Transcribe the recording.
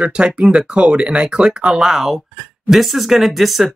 Typing the code and I click allow, this is going to disappear.